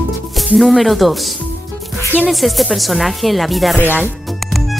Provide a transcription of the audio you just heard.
Número 2. ¿Quién es este personaje en la vida real?